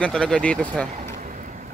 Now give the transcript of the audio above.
Talaga dito sa.